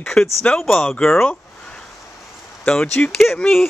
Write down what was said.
Good snowball, girl. Don't you get me.